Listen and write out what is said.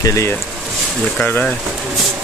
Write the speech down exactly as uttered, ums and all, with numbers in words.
के लिए ये कर रहा है।